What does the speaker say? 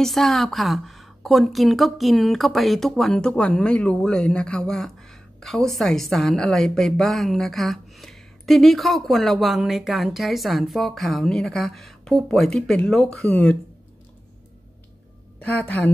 ทราบค่ะ คนกินก็กินเข้าไปทุกวันทุกวันไม่รู้เลยนะคะว่าเขาใส่สารอะไรไปบ้างนะคะ ทีนี้ข้อควรระวังในการใช้สารฟอกขาวนี่นะคะ ผู้ป่วยที่เป็นโรคหืด ถ้าทาน